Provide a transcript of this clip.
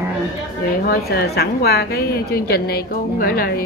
Vậy thôi sẵn qua cái chương trình này cô cũng gửi lời.